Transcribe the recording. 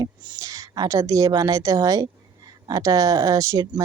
আটা দিয়ে বানাইতে হয়। আটা।